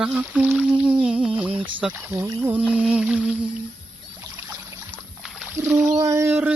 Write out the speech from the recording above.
รัก สักคน รวยหรื